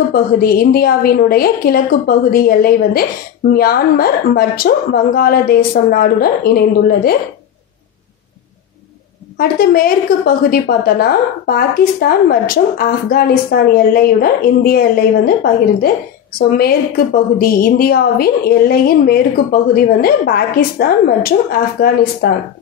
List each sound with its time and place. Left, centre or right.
0.1 s a woman's voice: left
9.4 s a woman's voice: left